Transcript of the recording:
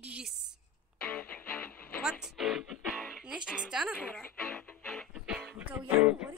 Yes. What? Нещо стана, хора. Калоян говори.